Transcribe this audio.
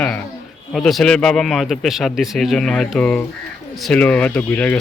হয়তো ছেলের বাবা মা হয়তো প্রেশার দিছে, এই জন্য হয়তো ছেলেও হয়তো ঘুরে গেছে।